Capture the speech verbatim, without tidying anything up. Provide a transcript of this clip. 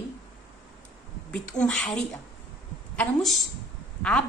بتقوم حريقة. أنا مش عبد.